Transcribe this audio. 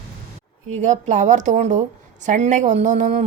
ಈಗ ಫ್ಲವರ್ ತೊಗೊಂಡು ಸಣ್ಣಗೆ ಒಂದೊಂದೊಂದು.